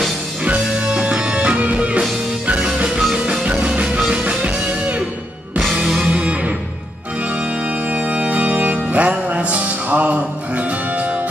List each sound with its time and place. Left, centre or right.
0.7 s music: centre
6.0 s music: right
7.9 s music: right